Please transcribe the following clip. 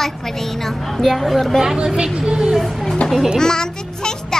Like banana. Yeah, a little bit. Mom, to taste.